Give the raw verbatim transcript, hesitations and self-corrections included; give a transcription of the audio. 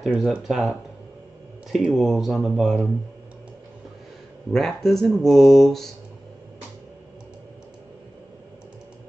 Raptors up top. T-Wolves on the bottom. Raptors and Wolves.